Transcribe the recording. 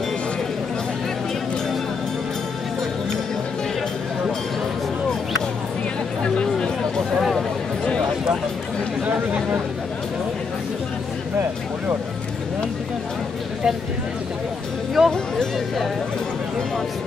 Ναι, πολύ ωραία.